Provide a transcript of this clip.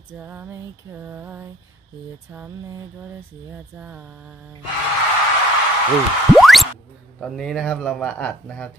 จะไม่เคยที่จะทำให้ตัวเธอเสียใจ ตอนนี้นะครับเรามาอัดนะครับ